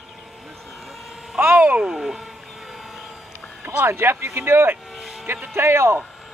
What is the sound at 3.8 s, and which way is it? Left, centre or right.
Speech, right.